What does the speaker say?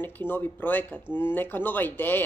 Neki novi projekat, neka nova ideja.